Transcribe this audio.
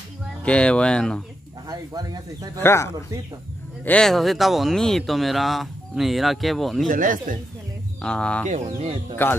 Qué bueno. Ajá, igual en ese diseño, pero otro colorcito. Eso sí está bonito, mira. Mira qué bonito. Celeste. Ajá. Qué bonito.